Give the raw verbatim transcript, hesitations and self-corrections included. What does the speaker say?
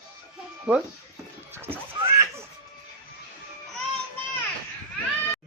बोल.